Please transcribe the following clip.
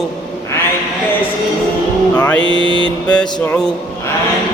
আইন পেশ উ। আইন পেশ উ। আইন।